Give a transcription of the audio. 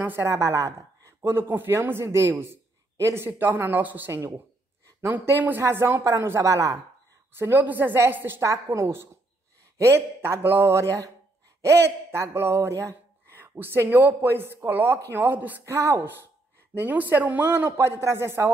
Não será abalada. Quando confiamos em Deus, Ele se torna nosso Senhor. Não temos razão para nos abalar. O Senhor dos Exércitos está conosco. Eita glória! Eita glória! O Senhor, pois, coloca em ordem os caos. Nenhum ser humano pode trazer essa